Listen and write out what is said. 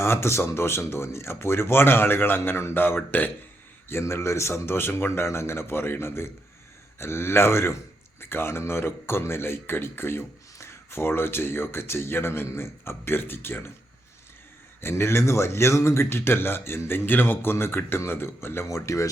വല്ലാത്ത സന്തോഷം തോന്നി. അപ്പോൾ ഒരുപാട് ആളുകൾ അങ്ങനെ ഉണ്ടാവട്ടെ എന്നുള്ളൊരു സന്തോഷം കൊണ്ടാണ് അങ്ങനെ പറയണത്. എല്ലാവരും കാണുന്നവരൊക്കെ ഒന്ന് ലൈക്ക് അടിക്കുകയും ഫോളോ ചെയ്യുകയൊക്കെ ചെയ്യണമെന്ന് അഭ്യർത്ഥിക്കുകയാണ്. എന്നിൽ നിന്ന് വലിയതൊന്നും കിട്ടിയിട്ടല്ല, എന്തെങ്കിലുമൊക്കെ ഒന്ന് കിട്ടുന്നത്, വല്ല മോട്ടിവേഷൻ.